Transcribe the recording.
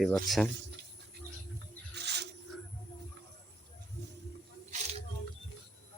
পাচ্ছেন।